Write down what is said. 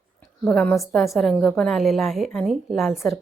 बघा, मस्त असा रंग पण आलेला आहे आणि लालसर.